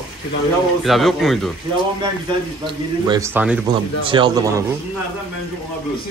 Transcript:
Pilav yok muydu? Pilav olmayan güzel değil. Ben Bu efsaneydi, buna bir şey aldı bana bu. Şunlardan bence ona böl.